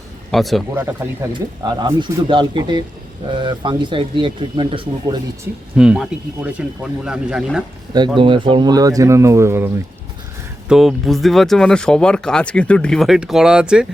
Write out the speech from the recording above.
আচ্ছা, গোড়াটা খালি থাকবে। আর আমি শুধু ডাল কেটে ফাঙ্গিসাইড দিয়ে ট্রিটমেন্টটা শুরু করে দিচ্ছি। মাটি কি করেছেন ফর্মুলা আমি জানি না। একদম ফর্মুলা জেনে নেবো এবার আমি। তো বুঝতে পারছো, মানে সবার কাজ কিন্তু ডিভাইড করা আছে।